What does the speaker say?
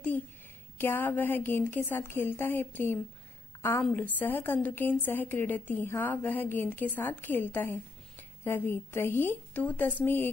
क्या वह गेंद के साथ खेलता है? प्रेम, आम्र सह कंदुकेन सह क्रीडति। हाँ, वह गेंद के साथ खेलता है। रवि, तर्हि तु तस्मै।